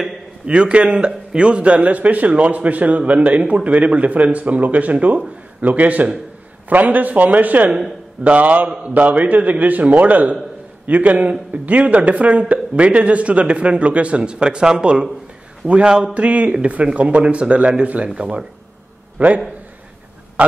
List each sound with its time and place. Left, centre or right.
0.5 s a man's voice: right